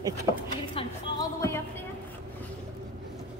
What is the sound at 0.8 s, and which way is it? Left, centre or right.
Music, centre.